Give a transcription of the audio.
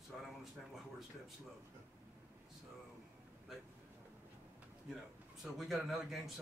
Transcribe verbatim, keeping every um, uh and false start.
So I don't understand why we're a step slow. So they, you know, so we got another game.